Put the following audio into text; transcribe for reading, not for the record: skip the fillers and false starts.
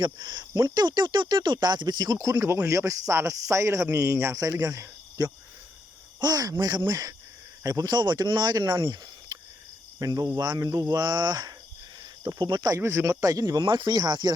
ครับหมุนติ้วติ้วติ้วติ้วติ้วตาสิเป็นสีคุ้นๆครับผมเหลียวไปสาดไซเลยครับนี่ย่างไซหรือยังเดี๋ยว ว้าเมื่อยครับเมื่อย ให้ผมเศร้าบอกจังน้อยกันนะนี่ แม่นบ่ว่าแม่นบ่ว่า แต่ผมมาไต่รู้สึกมาไต่อยู่นี่ประมาณ4-5เสีย